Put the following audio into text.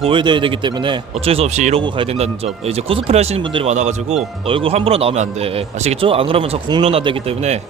보호해야 되기 때문에 어쩔 수 없이 이러고 가야 된다는 점. 이제 코스프레 하시는 분들이 많아가지고 얼굴 함부로 나오면 안 돼. 아시겠죠? 안 그러면 저 공론화 되기 때문에.